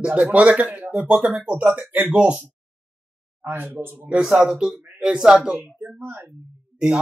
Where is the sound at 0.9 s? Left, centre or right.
Right.